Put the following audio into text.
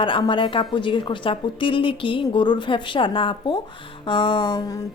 আর আমার এক আপু জিজ্ঞেস করছে, আপু তিল্লি কি গরুর ব্যবসা? না আপু,